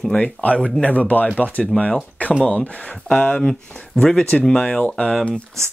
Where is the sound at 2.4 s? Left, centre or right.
Left.